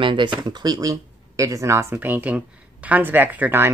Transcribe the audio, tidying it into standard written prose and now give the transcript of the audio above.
This completely. It is an awesome painting. Tons of extra diamonds.